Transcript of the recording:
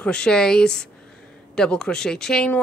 Crochets, double crochet, chain